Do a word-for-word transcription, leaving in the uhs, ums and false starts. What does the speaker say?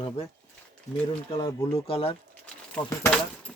হবে maroon colour, blue colour, coffee colour.